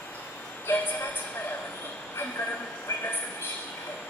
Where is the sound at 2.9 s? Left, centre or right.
Left.